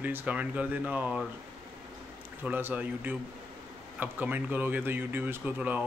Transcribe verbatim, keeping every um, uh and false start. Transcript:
Please comment कर देना, और थोड़ा सा यूट्यूब आप कमेंट करोगे तो यूट्यूब इसको थोड़ा।